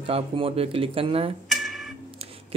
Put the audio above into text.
आपको मोड पे क्लिक करना है।